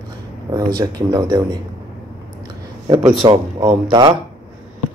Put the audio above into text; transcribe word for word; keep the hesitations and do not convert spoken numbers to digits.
Lo ziak kim lo deuh ni. Apple sawm a awm ta.